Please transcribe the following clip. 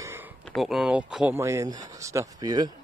Walking on all coal mining stuff here.